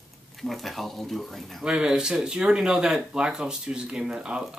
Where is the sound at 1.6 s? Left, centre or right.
Centre.